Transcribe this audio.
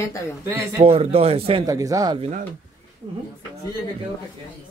Por 260 quizás al final. Sí, es que quedó pequeño.